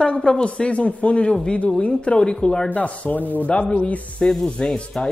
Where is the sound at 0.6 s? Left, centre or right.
Left.